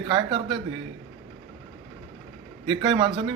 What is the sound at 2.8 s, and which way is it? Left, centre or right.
Speech, centre.